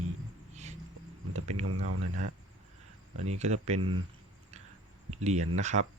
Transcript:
มันจะเป็นเงาๆหน่อยนะฮะ อันนี้ก็จะเป็น เหรียญนะครับ